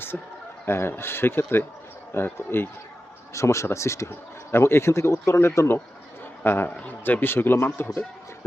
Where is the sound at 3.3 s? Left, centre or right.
Left.